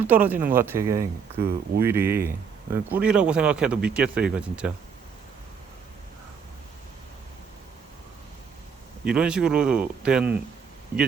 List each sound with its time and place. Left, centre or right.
0.0 s speech: centre
1.4 s speech: right
1.8 s speech: centre
9.0 s speech: centre